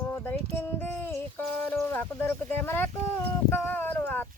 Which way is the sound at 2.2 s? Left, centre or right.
Left.